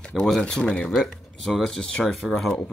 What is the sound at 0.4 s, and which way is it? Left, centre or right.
Speech, centre.